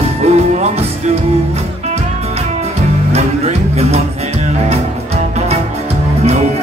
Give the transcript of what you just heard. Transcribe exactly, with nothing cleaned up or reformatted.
Fool on the stool, one drink in one hand, no.